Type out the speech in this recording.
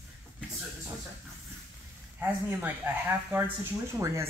So this one, sir, has me in like a half guard situation where he has